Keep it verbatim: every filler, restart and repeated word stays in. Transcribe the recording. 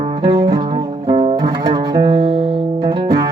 (no speech)